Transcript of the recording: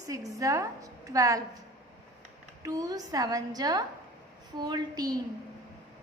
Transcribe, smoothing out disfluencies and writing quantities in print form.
6 जा 12, 2 7 जा 14।